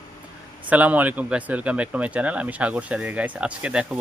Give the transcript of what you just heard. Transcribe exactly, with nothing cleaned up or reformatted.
আসসালামু আলাইকুম guys, welcome back to my channel. আমি সাগর শাড়ির গাইস। আজকে দেখাবো।